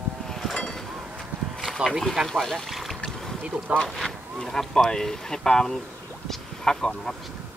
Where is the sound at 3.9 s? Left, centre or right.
Centre.